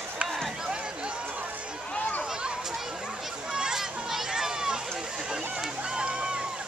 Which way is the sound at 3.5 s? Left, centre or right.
Right.